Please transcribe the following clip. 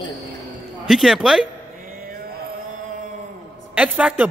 He can't play? X Factor.